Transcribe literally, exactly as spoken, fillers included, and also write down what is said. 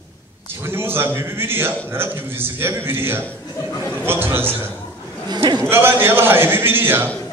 Njyewe ntimuzampe Bibiliya, narabyumvise ibya Bibiliya kuko turazirana. Ubwo abandi yabahaye Bibiliya.